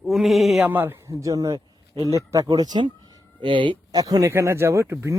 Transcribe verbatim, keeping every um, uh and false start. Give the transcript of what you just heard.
উনি আমার জন্য এই লেকটা করেছেন। এই এখন এখানে যাব একটু ভিন্ন।